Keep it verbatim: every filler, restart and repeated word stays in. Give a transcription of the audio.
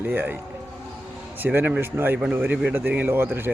ആയി. ശിവനും വിഷ്ണു അയ്യപ്പനും ഒരു പീഠത്തിൽ ലോകത്തിൽ.